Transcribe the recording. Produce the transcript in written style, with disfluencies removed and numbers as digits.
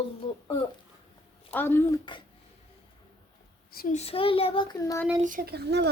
Anlık. Şimdi şöyle bakın, naneli şeker ne var?